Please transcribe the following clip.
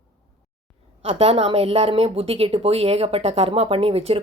அதான் நாம் எல்லாருமே புத்தி கெட்டு போய் ஏகப்பட்ட கர்மா பண்ணி வச்சிருக்கோம்.